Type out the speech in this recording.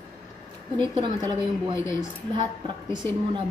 Ganito naman talaga yung buhay, guys. Lahat practicein muna.